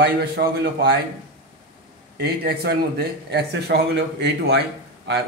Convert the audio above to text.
Y এর সহগ হলো 5, 8 এক্স ওয়াইয়ের মধ্যে এক্স এর সহগ হলো 8 ওয়াই আর।